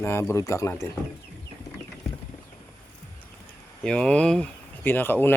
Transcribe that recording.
Na broodcock natin. Yung pinakauna.